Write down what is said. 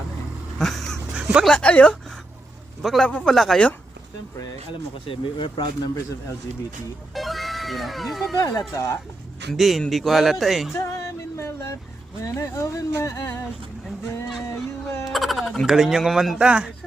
Bakla kayo? Bakla pa pala kayo? Siyempre, alam mo kasi, we're proud members of LGBT. You know, hindi pa ba halata? Hindi ko halata eh. Time in my life when I opened my eyes and there you were. Ang galing niya kumanta.